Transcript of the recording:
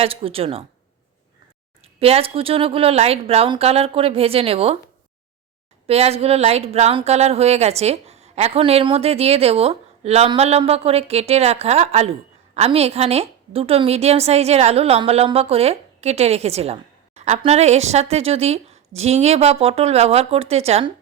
পেঁয়াজ কুচোনো। পেঁয়াজ কুচোনোগুলো light brown colour করে ভেজে নেব। পেঁয়াজগুলো light brown colour হয়ে গেছে। এখন এর মধ্যে দিয়ে দেব লম্বা লম্বা করে কেটে রাখা আলু। আমি এখানে দুটো মিডিয়াম সাইজের আলু লম্বা লম্বা করে কেটে রেখেছিলাম। আপনারা এর সাথে যদি ঝিঙে বা পটল ব্যবহার করতে চান।